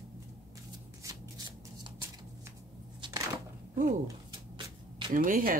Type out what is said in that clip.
Ooh. And we had